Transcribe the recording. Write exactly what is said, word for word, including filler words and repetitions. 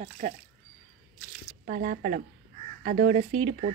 சக்கை, பலாப்பழம் அதோட சீடு போட்டு.